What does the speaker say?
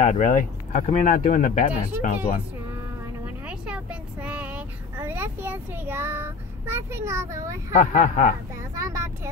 God, really? How come you're not doing the Batman smells one? Snow on a one-horse open sleigh, over the fields we go, laughing all the way. Ha ha ha. Bells on bobtail.